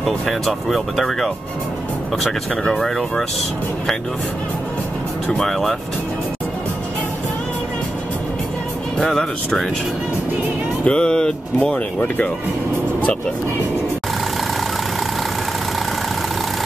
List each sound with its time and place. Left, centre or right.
0.0 s speech: centre
2.5 s speech: centre
5.4 s speech: centre
8.9 s speech: centre
10.9 s speech: centre
11.7 s speech: left